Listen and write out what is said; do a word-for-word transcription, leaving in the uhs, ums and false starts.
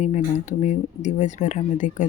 मला तुम्ही दिवसभरामध्ये.